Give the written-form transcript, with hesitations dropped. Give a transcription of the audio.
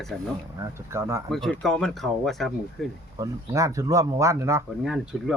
ซั่นเนาะ ชุดเก่าเนาะ เบิ่งชุดเก่ามันเข้าว่าซับมื้อคืน ผลงานชุดรวมเมื่อวานนี่เนาะ ผลงานชุดรวม